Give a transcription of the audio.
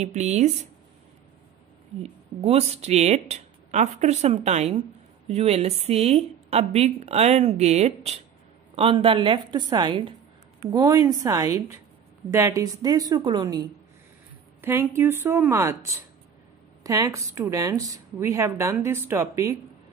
Please go straight. After some time, you will see a big iron gate on the left side. Go inside. That is Desu Colony. Thank you so much. Thanks students. We have done this topic.